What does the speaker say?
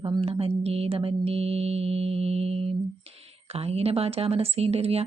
ന മന്യേ ന മന്യേ. കായേന വാചാ മനസേന്ദ്രിയൈർവാ.